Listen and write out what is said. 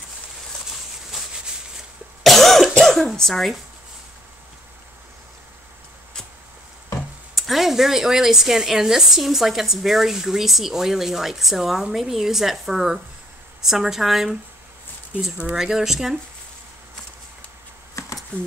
Sorry. I have very oily skin, and this seems like it's very greasy, oily like, so I'll maybe use that for summertime. Use it for regular skin.